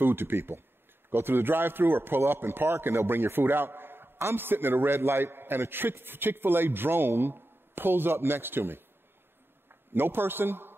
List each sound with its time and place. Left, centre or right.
0.0 s a man's voice: right